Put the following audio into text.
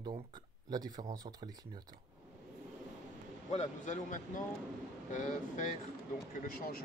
Donc la différence entre les clignotants. Voilà, nous allons maintenant faire donc le changement.